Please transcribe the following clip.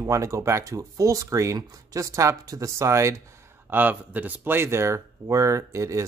Want to go back to full screen, just tap to the side of the display there where it is.